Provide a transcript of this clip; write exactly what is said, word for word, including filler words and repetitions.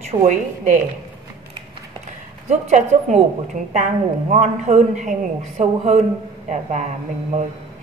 Chuối để giúp cho giấc ngủ của chúng ta ngủ ngon hơn hay ngủ sâu hơn. Và mình mời.